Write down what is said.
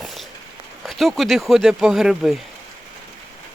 Хто куди ходить по гриби?